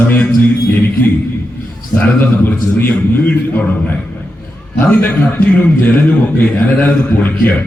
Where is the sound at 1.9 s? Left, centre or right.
Left.